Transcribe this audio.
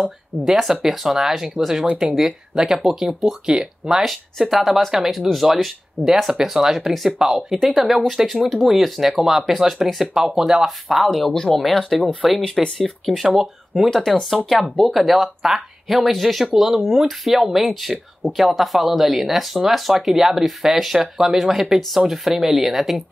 Dessa personagem, que vocês vão entender daqui a pouquinho por quê. Mas se trata basicamente dos olhos dessa personagem principal. E tem também alguns takes muito bonitos, né? Como a personagem principal, quando ela fala em alguns momentos, teve um frame específico que me chamou muita atenção, que a boca dela tá realmente gesticulando muito fielmente o que ela tá falando ali, né? Isso não é só aquele abre e fecha com a mesma repetição de frame ali, né? Tem